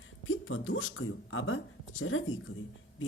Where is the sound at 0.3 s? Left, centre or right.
Left.